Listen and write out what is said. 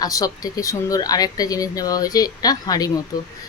আর সব থেকে সুন্দর আরেকটা জিনিস নেওয়া হয়েছে, একটা হাঁড়ি মতো।